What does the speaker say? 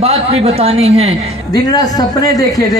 बात भी बतानी है। दिन रात सपने देखे थे।